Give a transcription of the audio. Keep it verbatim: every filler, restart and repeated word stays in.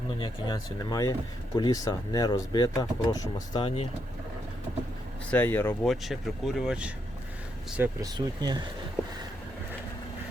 Ніяких нюансів немає. Куліса не розбита, в хорошому стані. Все є робоче, прикурювач, все присутнє.